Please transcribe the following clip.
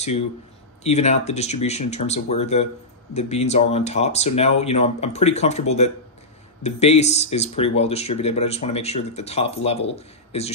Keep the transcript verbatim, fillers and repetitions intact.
To even out the distribution in terms of where the, the beans are on top. So now, you know, I'm, I'm pretty comfortable that the base is pretty well distributed, but I just wanna make sure that the top level is